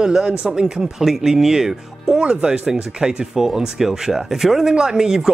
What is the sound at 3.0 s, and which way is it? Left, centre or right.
Speech, centre.